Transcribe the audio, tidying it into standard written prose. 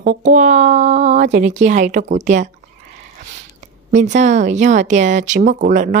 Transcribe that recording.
Quaj quaj ces nws cia li hais rau kuv tias, me ntxawg, yog tias tsis muaj kuv lawm no.